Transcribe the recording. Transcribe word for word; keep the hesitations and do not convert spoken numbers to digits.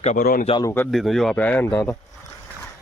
ભરવાનું ચાલુ કરી દીધું. જો આપણે આયા ને ત્યાં તો.